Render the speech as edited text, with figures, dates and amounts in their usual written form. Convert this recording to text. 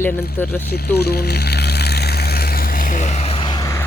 आल्यानंतर असे तोडून. हे बघा.